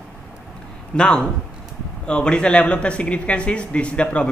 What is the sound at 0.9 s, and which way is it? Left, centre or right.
A man's voice, centre.